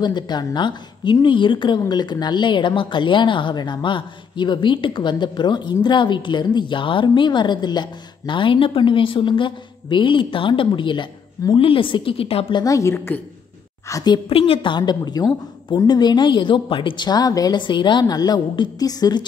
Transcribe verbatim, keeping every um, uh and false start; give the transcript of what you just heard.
வந்துட்டான்னா இன்னும் இருக்கிறவங்களுக்கு நல்ல இடமா கல்யாணம் ஆக வேணாமா? இவ வீட்டுக்கு வந்தப்புறம் இந்திரா வீட்டிலேருந்து யாருமே வர்றதில்ல. நான் என்ன பண்ணுவேன் சொல்லுங்க? வேலி தாண்ட முடியலை, முள்ளில் சிக்கிக்கிட்டாப்புல தான் இருக்கு. அது எப்படிங்க தாண்ட முடியும்? பொண்ணு வேணா ஏதோ படித்தா வேலை செய்கிறா, நல்லா உடுத்தி சிரிச்சு.